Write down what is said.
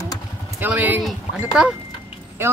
Eleming. Ano to?